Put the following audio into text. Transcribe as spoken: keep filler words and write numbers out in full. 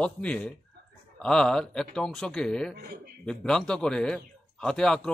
পথ নিয়ে আর একটা অংশকে বিভ্রান্ত করে হাতে আক্রমণ।